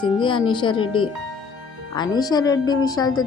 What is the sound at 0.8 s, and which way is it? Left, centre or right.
Speech, left.